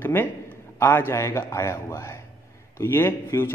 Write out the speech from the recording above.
में आ जाएगा, आया हुआ है। तो ये फ्यूचर।